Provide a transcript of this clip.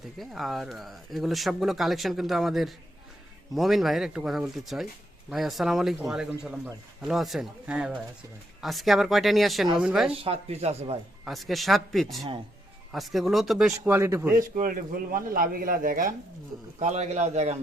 থেকে। আর এগুলো সবগুলো কালেকশন কিন্তু আমাদের মমিন ভাইয়ের। একটু কথা বলতে চাই। ভাই, আসসালামু আলাইকুম। ওয়ালাইকুম সালাম ভাই। ভালো আছেন? হ্যাঁ ভাই, আছি ভাই। আজকে আবার কয়টা নিয়ে আসছেন মমিন ভাই? 7 পিস আছে ভাই। আজকে 7 পিস। হ্যাঁ। আজকে গুলো তো বেশ কোয়ালিটি ফুল। বেশ কোয়ালিটি ফুল, মানে লাভি গিলা দেখান, কালার গিলা দেখান।